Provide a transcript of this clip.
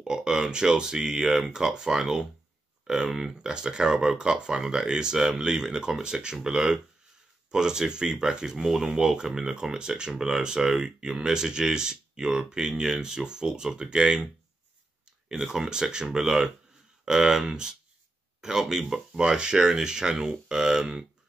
Chelsea Cup final. That's the Caraboa Cup final, that is. Leave it in the comment section below. Positive feedback is more than welcome in the comment section below. So your messages, your opinions, your thoughts of the game in the comment section below. Help me by sharing this channel.